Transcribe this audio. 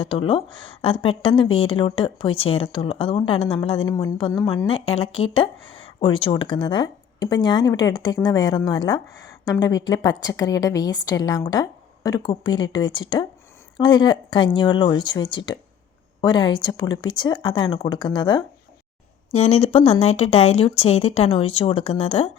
ത്തുള്ളൂ, അത് പെട്ടെന്ന് വേരിലോട്ട് പോയി ചേരത്തുള്ളൂ. അതുകൊണ്ടാണ് നമ്മളതിന് മുൻപൊന്ന് മണ്ണ് ഇളക്കിയിട്ട് ഒഴിച്ചു കൊടുക്കുന്നത്. ഇപ്പം ഞാനിവിടെ എടുത്തേക്കുന്നത് വേറൊന്നുമല്ല, നമ്മുടെ വീട്ടിലെ പച്ചക്കറിയുടെ വേസ്റ്റ് എല്ലാം കൂടെ ഒരു കുപ്പിയിലിട്ട് വെച്ചിട്ട് അതിൽ കഞ്ഞിവെള്ളം ഒഴിച്ച് വെച്ചിട്ട് ഒരാഴ്ച പുളിപ്പിച്ച് അതാണ് കൊടുക്കുന്നത്. ഞാനിതിപ്പോൾ നന്നായിട്ട് ഡൈല്യൂട്ട് ചെയ്തിട്ടാണ് ഒഴിച്ചു കൊടുക്കുന്നത്.